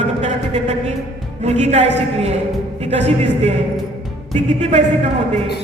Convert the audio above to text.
तुमच्या लक्षात येतं की मुलगी काय शिकली आहे, ती कशी दिसते, ती किती पैसे कमवते.